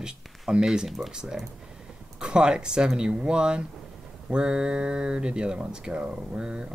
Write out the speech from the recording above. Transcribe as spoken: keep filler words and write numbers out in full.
Just amazing books there. Aquatic seventy-one. Where did the other ones go? Where